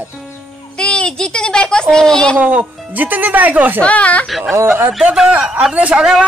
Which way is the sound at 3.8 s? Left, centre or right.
Left.